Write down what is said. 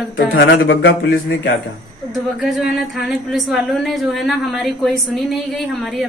तो थाना दुबग्गा पुलिस ने क्या कहा? दुबग्गा जो है ना थाने पुलिस वालों ने जो है ना हमारी कोई सुनी नहीं गई, हमारी।